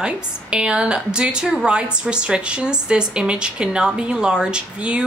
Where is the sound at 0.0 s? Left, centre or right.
Centre.